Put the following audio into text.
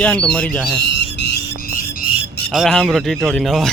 જાય ને તો મરી જાહે. હવે સાંભળો ટીટોડીને અવાજ.